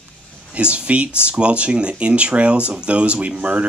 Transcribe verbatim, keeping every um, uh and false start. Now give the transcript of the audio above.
His feet squelching the entrails of those we murdered.